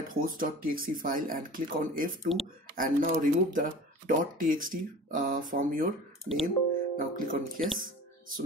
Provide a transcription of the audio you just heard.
Host.txt file and click on F2, and now remove the .txt from your name. Now click on yes. So